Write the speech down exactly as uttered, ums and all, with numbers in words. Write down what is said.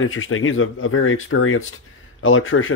Interesting. He's a, a very experienced electrician.